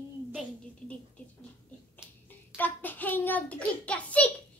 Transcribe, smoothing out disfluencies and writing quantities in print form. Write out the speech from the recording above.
Got the hang of the creek, I seek.